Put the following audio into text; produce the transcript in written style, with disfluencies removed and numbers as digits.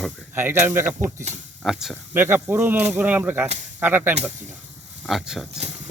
হবে। হ্যাঁ, এটা আমি মেকআপ করতেছি। আচ্ছা। মেকআপ করেও মনে করেন আমরা কাটার টাইম পাচ্ছি না। আচ্ছা আচ্ছা।